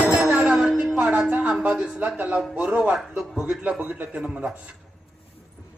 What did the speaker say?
त्या झाडावरती पाडाचा आंबा दिसला, त्याला बरं वाटलं. बघितलं बघितलं, त्यानं म्हणा.